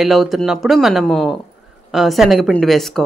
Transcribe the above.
అవుతున్నప్పుడు మనము శనగపిండి వేసుకోవాలి.